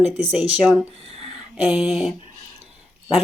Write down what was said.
Monetization. Eh, lalo